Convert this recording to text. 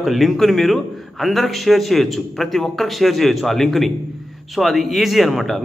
లింక్ని మీరు అందరికి షేర్ చేయొచ్చు, ప్రతి ఒక్కరికి షేర్ చేయొచ్చు ఆ లింక్ని. సో అది ఈజీ అనమాట.